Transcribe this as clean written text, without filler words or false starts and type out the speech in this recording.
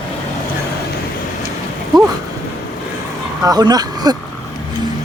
Whew. Ahon na.